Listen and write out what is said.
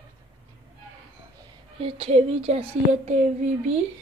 ये छेवी जैसी है तेवी भी।